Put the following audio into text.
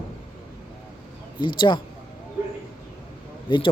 일자. 왼쪽.